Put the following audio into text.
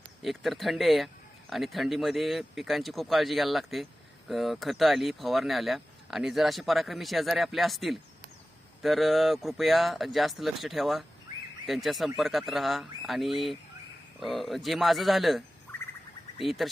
एकतर थंडी आहे आणि थंडीमध्ये पिकांची खूप काळजी घ्यायला लागते. खतं आली, फवारण्या आल्या आणि जर असे पराक्रमी शेजारी आपले असतील तर कृपया जास्त लक्ष ठेवा, त्यांच्या संपर्कात राहा आणि जे माझं झालं ते इतर.